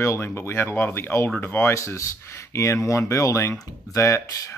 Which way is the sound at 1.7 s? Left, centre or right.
Left.